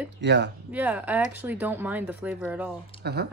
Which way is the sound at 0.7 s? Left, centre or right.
Centre.